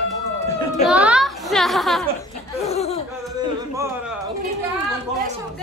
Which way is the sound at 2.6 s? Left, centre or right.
Centre.